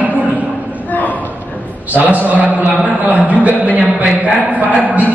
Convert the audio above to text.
Salah seorang ulama telah juga menyampaikan fa'addi.